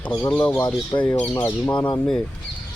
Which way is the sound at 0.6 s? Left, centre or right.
Left.